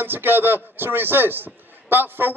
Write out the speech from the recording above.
Together to resist. But for